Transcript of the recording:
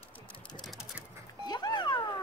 Ja!